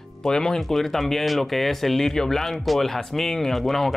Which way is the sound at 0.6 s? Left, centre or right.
Centre.